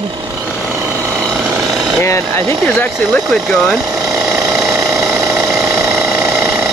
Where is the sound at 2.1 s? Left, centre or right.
Left.